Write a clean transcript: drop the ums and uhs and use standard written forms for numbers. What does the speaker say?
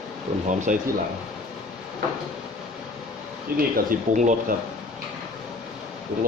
ต้นหอมใส่ทีหลัง ทีนี้ก็สิปรุงรสครับ ปรุงร